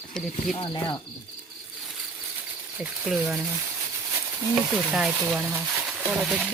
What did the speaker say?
จะได้ปิด พอแล้ว ใส่เกลือนะคะไม่มีสูตรตายตัวนะคะก็เราจะ